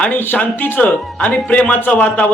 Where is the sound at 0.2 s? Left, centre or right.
Left.